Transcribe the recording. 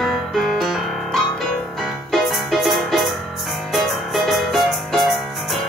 (no speech)